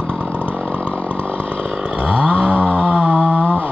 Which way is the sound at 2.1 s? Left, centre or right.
Right.